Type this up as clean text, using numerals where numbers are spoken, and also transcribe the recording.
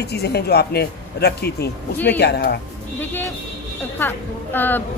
चीज़ें हैं जो आपने रखी थी, उसमें क्या रहा? देखिए,